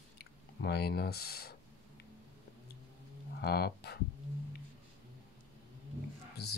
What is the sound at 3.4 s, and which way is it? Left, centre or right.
Speech, left.